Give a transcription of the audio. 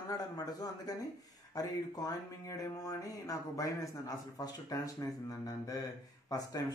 అన్నాడు అనమాట. సో అందుకని అరే వీడు కాయిన్ మింగాడేమో అని నాకు భయం వేసిందండి. అసలు ఫస్ట్ టెన్షన్ వేసిందండి, అంటే ఫస్ట్ టైం.